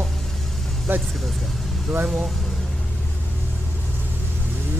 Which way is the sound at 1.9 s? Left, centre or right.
Centre.